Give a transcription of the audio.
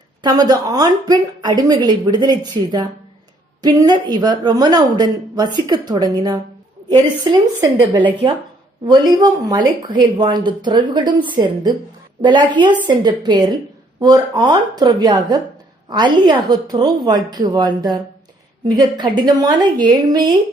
தமது ஆண் பெண் அடிமைகளை விடுதலை செய்தார். பின்னர் இவர் ரொமனாவுடன் வசிக்கத் தொடங்கினார். எருசலேம் சென்ற பெலகியா ஒலிவ மலைக்குகையில் வாழ்ந்த துறவிகளுடன் சேர்ந்து பெலாகியாஸ் என்ற பெயரில் ஓர் ஆண் துறவியாக அலியாக துறவு வாழ்க்கை வாழ்ந்தார். மிக கடினமான ஏழ்மையை